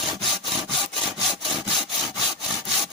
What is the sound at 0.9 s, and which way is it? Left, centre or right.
Sawing, centre.